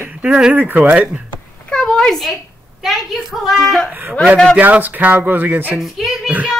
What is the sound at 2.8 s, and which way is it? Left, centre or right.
A woman's voice, centre.